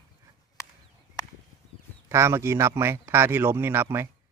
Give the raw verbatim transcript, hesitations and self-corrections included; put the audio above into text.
ท่าเมื่อกี้นับไหมท่าที่ล้มนี่นับไหม